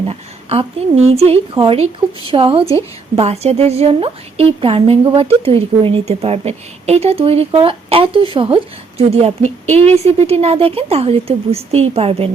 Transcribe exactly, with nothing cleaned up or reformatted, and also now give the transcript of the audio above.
না। আপনি নিজেই ঘরে খুব সহজে বাচ্চাদের জন্য এই প্রাণ ম্যাঙ্গো বারটি তৈরি করে নিতে পারবেন। এটা তৈরি করা এত সহজ, যদি আপনি এই রেসিপিটি না দেখেন তাহলে তো বুঝতেই পারবেন।